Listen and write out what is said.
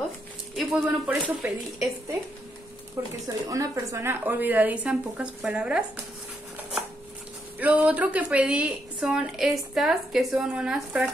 Y pues bueno, por eso pedí este, porque soy una persona olvidadiza en pocas palabras. Lo otro que pedí son estas, que son unas.